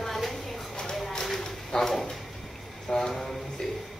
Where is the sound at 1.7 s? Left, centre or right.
Centre.